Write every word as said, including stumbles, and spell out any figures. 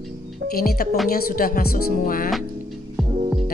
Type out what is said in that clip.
Ini tepungnya sudah masuk semua.